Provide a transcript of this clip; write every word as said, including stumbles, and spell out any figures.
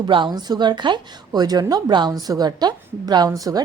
Brown sugar খাই, ওই জন্য ব্রাউন সুগারটা ব্রাউন সুগার।